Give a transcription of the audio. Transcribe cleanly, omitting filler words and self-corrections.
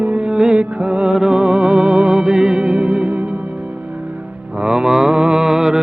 লেখা রবে আমার।